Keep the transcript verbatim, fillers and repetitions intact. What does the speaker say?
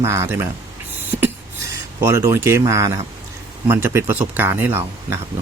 มาใช่ไหม พอเราโดนเก๊มานะครับ มันจะเป็นประสบการณ์ให้เรานะครับ